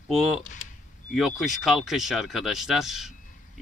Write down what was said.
Bu yokuş kalkış arkadaşlar.